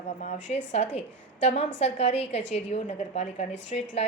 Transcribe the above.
આવશે. સાથે તમામ સરકારી કચેરીઓ, નગરપાલિકાની સ્ટ્રીટ લાઇટ.